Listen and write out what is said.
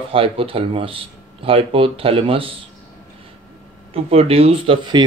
Hypothalamus to produce the fever.